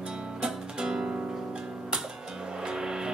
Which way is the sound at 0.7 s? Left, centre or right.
Right.